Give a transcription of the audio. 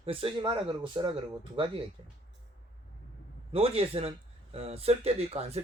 쓰지 마라 그러고 써라 그러고 두 가지가 있잖아요. 노지에서는 쓸 때도 있고 안 쓸.